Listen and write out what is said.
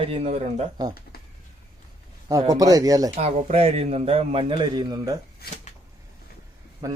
അരിയുന്നവരുണ്ട്. ആ, കൊപ്പര അരി അല്ലേ? ആ, കൊപ്ര അരിയുന്നുണ്ട്, മഞ്ഞൾ അരിയുന്നുണ്ട്.